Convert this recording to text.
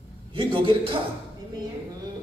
You can go get a car. Amen.